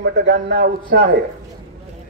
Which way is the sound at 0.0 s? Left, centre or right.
Right.